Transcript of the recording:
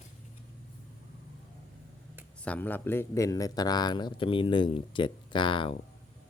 สำหรับเลขเด่นในตารางนะครับจะมี 1 7 9